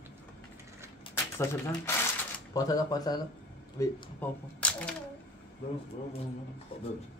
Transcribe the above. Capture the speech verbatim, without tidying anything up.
ساشا بزن. پاتا پاتا. بی پا پا. برو برو برو. خب برو.